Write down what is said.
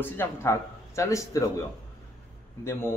쓰지 않고 다 자르시더라고요. 근데 뭐.